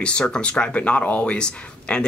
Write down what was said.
Circumscribed, but not always. And